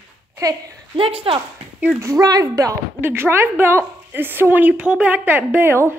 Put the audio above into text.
Okay, next up, your drive belt. The drive belt is so when you pull back that bail,